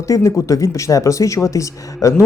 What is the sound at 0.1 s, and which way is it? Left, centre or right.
Speech, left.